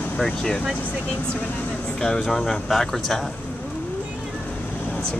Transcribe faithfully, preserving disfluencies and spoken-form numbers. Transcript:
Very cute. Why'd you say gangster? What did I miss? That guy was wearing a backwards hat. Oh, man. That's